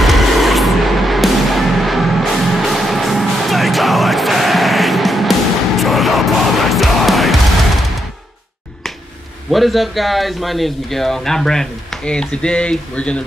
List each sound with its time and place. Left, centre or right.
0.0 s music: centre
9.5 s a man's voice: centre
12.0 s speech: left